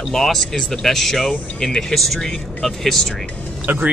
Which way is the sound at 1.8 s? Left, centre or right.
Centre.